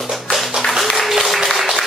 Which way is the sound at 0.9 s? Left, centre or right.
Centre.